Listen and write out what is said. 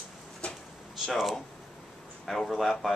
So I overlap by